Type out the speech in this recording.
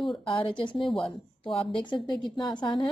RHS में 1। तो आप देख सकते हैं कितना आसान है।